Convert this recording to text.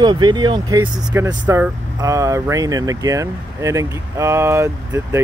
A video in case it's going to start raining again, and the